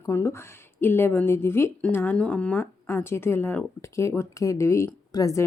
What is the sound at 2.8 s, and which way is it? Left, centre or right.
A woman's voice, left.